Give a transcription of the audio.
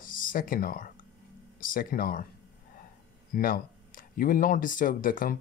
Second arm. Now, you will not disturb the